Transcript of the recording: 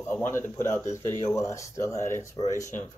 I wanted to put out this video while I still had inspiration.